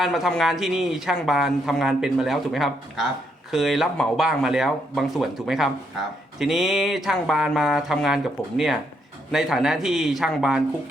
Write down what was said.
มาทำงานที่นี่ช่างบานทำงานเป็นมาแล้วถูกไหมครับ ครับ เคยรับเหมาบ้างมาแล้วบางส่วนถูกไหมครับ ครับ ทีนี้ช่างบานมาทำงานกับผมเนี่ย ในฐานะที่ช่างบานคุก